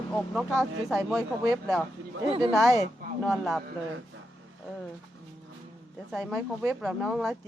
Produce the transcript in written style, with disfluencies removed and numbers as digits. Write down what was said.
อบน้องข้าวจะใส่ไมโครเวฟแล้วเอ๊ะได้ไหนนอนหลับเลย เออ จะใส่ไมโครเวฟแล้วน้องละ